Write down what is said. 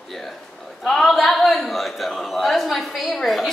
Yeah, I like that one. Oh, that one! I like that one a lot. That was my favorite. You